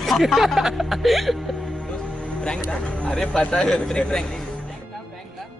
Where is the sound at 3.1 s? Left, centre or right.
Centre.